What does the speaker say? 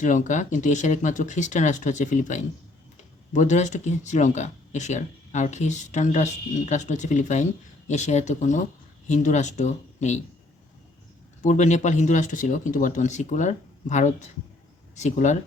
শ্রীলঙ্কা, কিন্তু এশিয়ার একমাত্র খ্রিস্টান রাষ্ট্র হচ্ছে ফিলিপাইন। বৌদ্ধ রাষ্ট্র কি? শ্রীলঙ্কা এশিয়ার, আর খ্রিস্টান রাষ্ট্র হচ্ছে ফিলিপাইন। এশিয়াতে কোনো হিন্দু রাষ্ট্র নেই। পূর্বে নেপাল হিন্দু রাষ্ট্র ছিল, কিন্তু বর্তমান সেকুলার। ভারত সেকুলার।